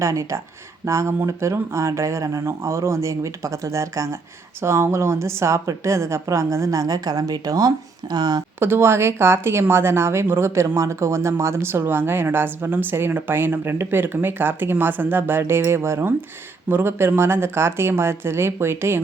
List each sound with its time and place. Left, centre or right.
0.0 s a woman's voice: right
8.1 s speech: right
8.5 s speech: right